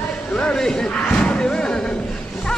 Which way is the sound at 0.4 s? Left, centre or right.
Centre.